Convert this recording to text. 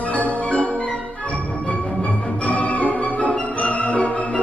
(no speech)